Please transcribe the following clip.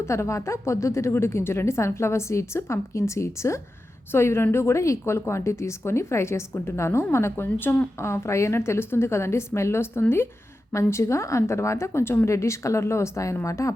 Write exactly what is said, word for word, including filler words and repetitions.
తర్వాత పొద్దుతిరుగుడు గింజలు అండి, sunflower seeds, pumpkin seeds. So ఇవి రెండు కూడా ఈక్వల్ క్వాంటిటీ తీసుకొని ఫ్రై చేసుకుంటున్నాను. మనకు కొంచెం ఫ్రై అయినట్టు తెలుస్తుంది కదండి, స్మెల్ వస్తుంది మంచిగా. అండ్ తర్వాత కొంచెం రెడ్డిష్ కలర్లో వస్తాయన్నమాట.